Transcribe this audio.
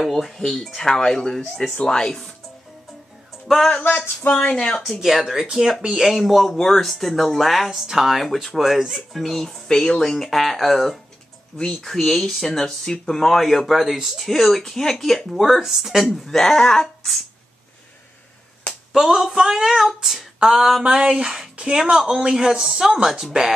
Will hate how I lose this life. But let's find out together. It can't be any more worse than the last time, which was me failing at a recreation of Super Mario Bros. 2. It can't get worse than that. But we'll find out. My camera only has so much battery.